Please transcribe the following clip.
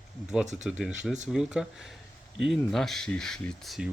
21 шліц вилка і на 6 шліців.